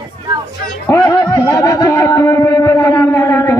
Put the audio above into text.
Oh, salamat sa.